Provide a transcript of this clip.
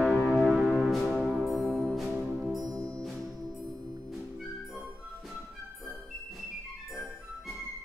(no speech)